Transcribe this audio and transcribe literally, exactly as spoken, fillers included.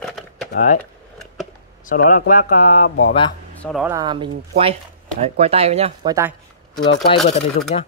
Đấy. Sau đó là các bác uh, bỏ vào, sau đó là mình quay. Đấy, quay tay nhá, quay tay. Vừa quay vừa tập thể dục nhá.